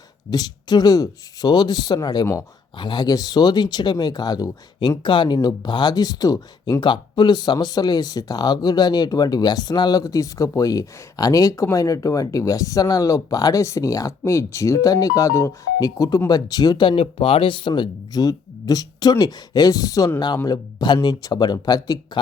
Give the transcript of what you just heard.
దుష్టుడు శోధిస్తున్నాడేమో. అలాగే శోధించడమే కాదు, ఇంకా నిన్ను బాధిస్తూ ఇంకా అప్పులు సమస్యలు వేసి తాగుడు అనేటువంటి వ్యసనాలకు తీసుకుపోయి అనేకమైనటువంటి వ్యసనాల్లో పాడేసి నీ ఆత్మీయ జీవితాన్ని కాదు, నీ కుటుంబ జీవితాన్ని పాడేస్తున్న దుష్టుని యేసు నామములో బంధించబడు. ప్రతి.